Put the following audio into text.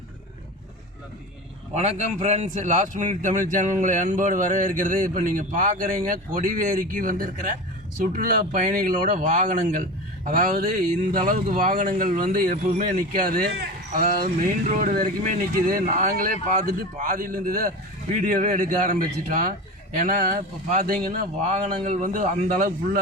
வணக்கம் friends, last minute Tamil channel உங்களை அன்போடு வரவேற்கிறது. இப்போ நீங்கள் பார்க்குறீங்க கொடிவேரிக்கு வந்திருக்கிற சுற்றுலா பயணிகளோட வாகனங்கள். அதாவது இந்த அளவுக்கு வாகனங்கள் வந்து எப்பவுமே நிற்காது. அதாவது மெயின் ரோடு வரைக்குமே நிற்கிது. நாங்களே பார்த்துட்டு பாதியிலேருந்து தான் வீடியோவே எடுக்க ஆரம்பிச்சிட்டோம். ஏன்னா இப்போ பார்த்தீங்கன்னா வாகனங்கள் வந்து அந்த அளவுக்கு ஃபுல்லாக.